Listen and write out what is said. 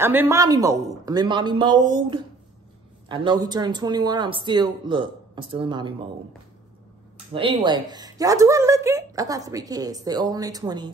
I'm in mommy mode. I'm in mommy mode. I know he turned 21. I'm still, look, I'm still in mommy mode. But anyway, y'all, do I look it? I got 3 kids. They all in their 20s.